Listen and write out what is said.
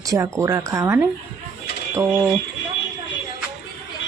ભજીયા કોરા ખાવાની. તો.